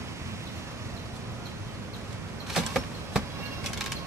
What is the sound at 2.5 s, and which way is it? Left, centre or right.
Vehicle, centre.